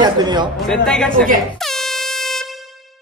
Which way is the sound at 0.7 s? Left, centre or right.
Centre.